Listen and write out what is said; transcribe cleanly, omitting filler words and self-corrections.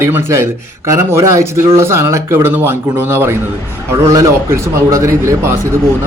മനസ്സിലായത്. കാരണം ഒരാഴ്ചത്തേക്കുള്ള സാധനങ്ങളൊക്കെ ഇവിടെ നിന്ന് വാങ്ങിക്കൊണ്ടുവന്നാണ് പറയുന്നത്. അവിടെയുള്ള ലോക്കൽസും അതുകൂടാതെ തന്നെ ഇതിലെ പാസ് ചെയ്ത് പോകുന്ന